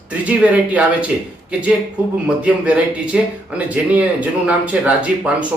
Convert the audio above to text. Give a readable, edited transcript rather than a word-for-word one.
ત્રીજી વેરાયટી આવે છે કે જે ખૂબ મધ્યમ વેરાયટી છે અને જેનું નામ છે રાજી 500.